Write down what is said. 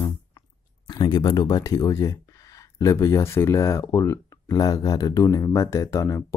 နာ်က့ဘၣ်ဒိဘၣ်ထံးအိၣ်က့ၤ လၢပယီၤသုးလၢအအိၣ်လၢအဂၤတဒူၣ်န့ၣ် မ့ၢ်ဘၣ်တဲတီန့ၣ် ပ